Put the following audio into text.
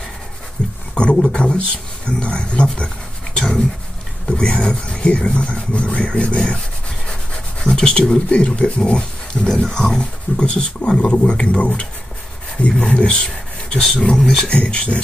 We've got all the colours, and I love the tone that we have. And here, another area there. I'll just do a little bit more, and then I'll, because there's quite a lot of work involved, even on this, just along this edge there.